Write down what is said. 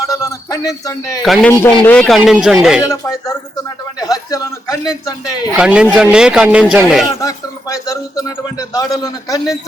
దాడులను ఖండించండి. ఖండించండి, ఖండించండి. మహిళలపై జరుగుతున్నటువంటి హత్యలను ఖండించండి. ఖండించండి, ఖండించండి. మహిళా డాక్టర్లపై జరుగుతున్నటువంటి దాడులను ఖండించండి.